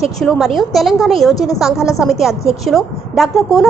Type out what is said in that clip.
అధ్యక్షులు మరియు తెలంగాణ యువజన సంఘాల సమితి అధ్యక్షులు డాక్టర్ కూన.